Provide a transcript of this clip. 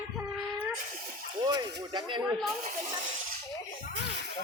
โอ้ยหูจักแน่